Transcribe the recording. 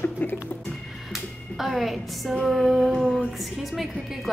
Alright, so excuse my crooked